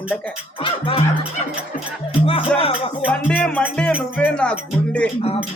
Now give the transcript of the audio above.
గుండెకాయ. Sunday Monday నువ్వే నా గుండె.